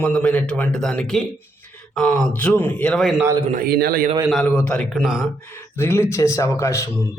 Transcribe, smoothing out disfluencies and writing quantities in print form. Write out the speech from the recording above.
సంబంధమైనటువంటి దానికి జూన్ 24న, ఈ నెల 24వ తారీఖున రిలీజ్ చేసే అవకాశం ఉంది.